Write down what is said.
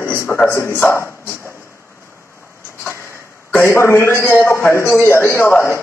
इस प्रकार से दिशा दिखाई। कहीं पर मिल रही है तो फैलती हुई जा रही है और आगे।